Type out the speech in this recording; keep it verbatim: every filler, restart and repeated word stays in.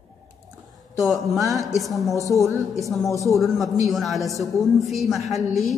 तो मा इस्मुल मौसूल इस्मुल मौसूल मबनीउन अला सुकून फ़ी महल्ली।